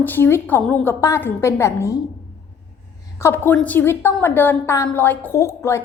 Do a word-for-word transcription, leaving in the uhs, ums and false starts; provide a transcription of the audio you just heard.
ชีวิตของลุงกับป้าถึงเป็นแบบนี้ ขอบคุณชีวิตต้องมาเดินตามรอยคุกรอย